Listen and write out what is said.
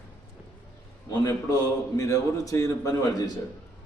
మొన్న ఎప్పుడో మీరెవరు చేయని పని వాడు చేశాడు.